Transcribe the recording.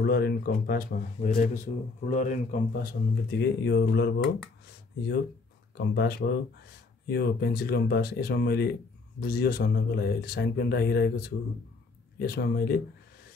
Rural end कम्पासमा गइरहेको छु। Ruler and compass भन्नु बित्तिकै यो रुलर भयो, यो कम्पास भयो, यो पेन्सिल कम्पास। यसमा मैले बुझियोस् भन्नको लागि अहिले साइन पेन राखिरहेको छु। यसमा मैले।